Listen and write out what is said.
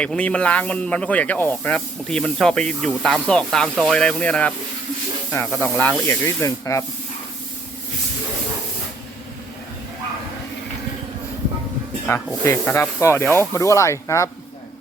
พวกนี้มันล้างมันไม่ค่อยอยากจะออกนะครับบางทีมันชอบไปอยู่ตามซอกตามซอยอะไรพวกนี้นะครับ ก็ต้องล้างละเอียดนิดนึงนะครับ โอเคนะครับ ก็เดี๋ยวมาดูอะไรนะครับ